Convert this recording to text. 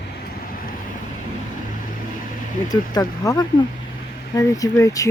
І тут так гарно, навіть ввечері.